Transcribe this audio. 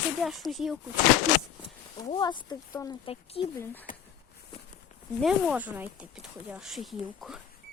Підходящу гілку, чи якийсь гострий, то не такі, блін. Не можу знайти підходящу гілку.